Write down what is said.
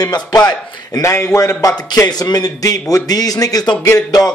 In my spot, and I ain't worried about the case. I'm in the deep. But these niggas don't get it, dog.